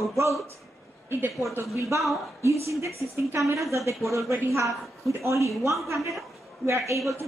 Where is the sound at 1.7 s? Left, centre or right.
Right.